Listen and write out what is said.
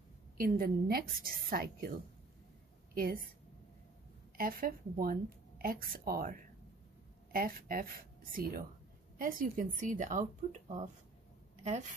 In the next cycle is FF1 XOR FF0. As you can see, the output of F